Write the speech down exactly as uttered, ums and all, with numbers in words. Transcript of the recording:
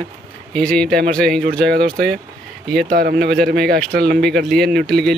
यहीं से यहीं टाइमर से यहीं जुड़ जाएगा दोस्तों। ये ये तार हमने बाजार में एक एक्स्ट्रा लंबी कर ली है न्यूट्रल के।